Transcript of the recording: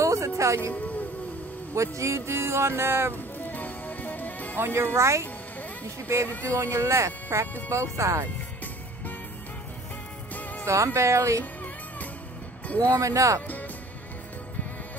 Rules will tell you what you do on your right, you should be able to do on your left. Practice both sides. So I'm barely warming up.